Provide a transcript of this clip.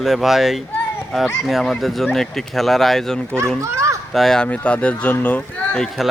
ভাই, আপনি আমাদের জন্য একটি খেলার আয়োজন করুন। তাই আমি তাদের জন্য এই খেলা।